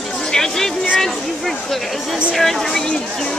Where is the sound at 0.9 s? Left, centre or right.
Centre.